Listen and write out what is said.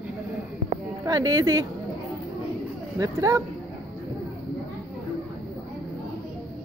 Come on, Daisy. Lift it up.